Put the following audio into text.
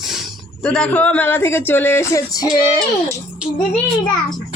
তো দেখো মেলা থেকে চলে এসেছে। দিদি।